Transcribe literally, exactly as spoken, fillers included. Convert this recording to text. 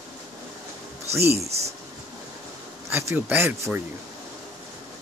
Please. I feel bad for you.